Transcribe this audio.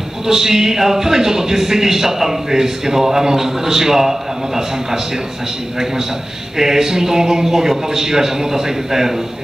今年、去年ちょっと欠席しちゃったんですけど、今年はまた参加してさせていただきました。住友ゴム工業株式会社モーターサイクルタイヤ。